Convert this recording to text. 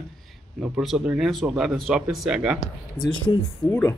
O processador nem é soldado, é só PCH. Existe um furo.